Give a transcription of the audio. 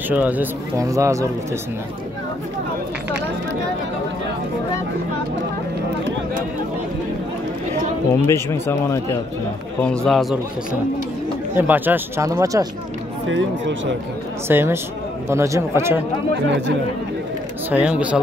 Shu aziz 15,000 guftesini. 15 ming somon aytyapti. 15,000 guftesini. Bachash, chandim bachash? Seyim so'shaka. Seymish. Onajim qachon? Onajina. Seyim.